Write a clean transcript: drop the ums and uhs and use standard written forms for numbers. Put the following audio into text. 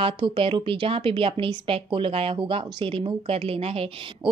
हाथों पैरों पे जहाँ पे भी आपने इस पैक को लगाया होगा उसे रिमूव कर लेना है।